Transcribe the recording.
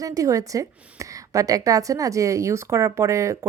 হয়েছে, বাট একটা আছে না যে ইউজ করার পরে।